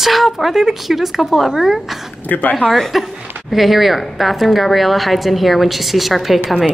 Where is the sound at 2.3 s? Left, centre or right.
Left.